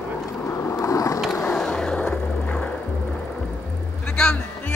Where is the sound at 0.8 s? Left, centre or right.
Left.